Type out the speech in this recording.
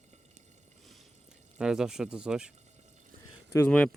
Ale zawsze to coś. Tu jest moje.